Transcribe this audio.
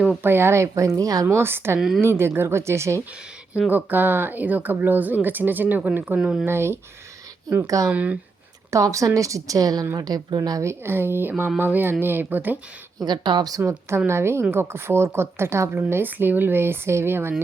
36 అయిపోయింది. ఆల్మోస్ట్ అన్నీ దగ్గరకు వచ్చేసాయి. ఇది ఒక బ్లౌజ్, ఇంకా చిన్న చిన్న కొన్ని కొన్ని ఉన్నాయి. ఇంకా టాప్స్ అన్నీ స్టిచ్ చేయాలన్నమాట ఇప్పుడు నావి. మా అమ్మవి అన్నీ అయిపోతాయి. ఇంకా టాప్స్ మొత్తం నావి. ఇంకొక 4 కొత్త టాప్లు ఉన్నాయి, స్లీవులు వేసేవి అవన్నీ.